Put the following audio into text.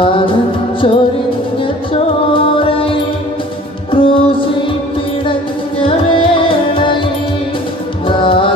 ചൊരിഞ്ഞ ചോരയിൽ ക്രൂശിൽ പിടഞ്ഞ വേളയിൽ.